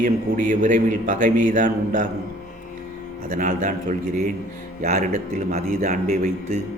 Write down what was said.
கூடிய விரைவில் பகைமைதான் உண்டாகும். அதனால் தான் சொல்கிறேன், யாரிடத்திலும் அதீத அன்பை வைத்து.